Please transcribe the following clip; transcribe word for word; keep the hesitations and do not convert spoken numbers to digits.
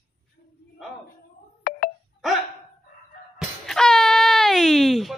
Ay!